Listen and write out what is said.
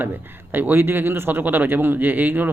তাই ওই দিকে কিন্তু সতর্কতা রয়েছে। এবং যে এইগুলো।